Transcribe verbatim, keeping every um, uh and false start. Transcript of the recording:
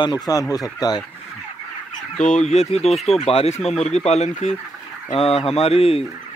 नुकसान हो सकता है। तो ये थी दोस्तों बारिश में मुर्गी पालन की आ, हमारी।